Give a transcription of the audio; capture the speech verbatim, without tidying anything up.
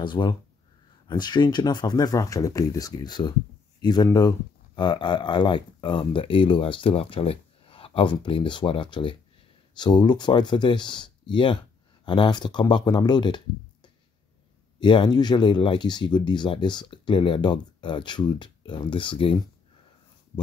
As well. And strange enough, I've never actually played this game. So even though I, I, I like um, the Halo, I still actually haven't played this one actually. So look forward for this. Yeah. And I have to come back when I'm loaded. Yeah, and usually, like you see good deeds like this, clearly a dog uh, chewed um, this game.